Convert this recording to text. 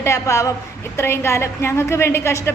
ആ പാവം ഇത്രയും കാലം ഞങ്ങൾക്ക് വേണ്ടി.